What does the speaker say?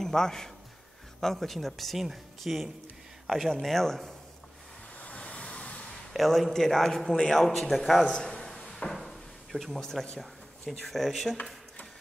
Embaixo, lá no cantinho da piscina, que a janela ela interage com o layout da casa. Deixa eu te mostrar aqui, ó. Aqui a gente fecha.